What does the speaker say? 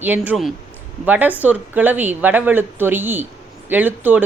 என்றும் வடசொற்கிளவி வடவெழுத்தொரீஇ எழுத்தோடு.